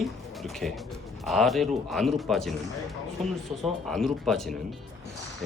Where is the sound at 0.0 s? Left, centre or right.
Centre.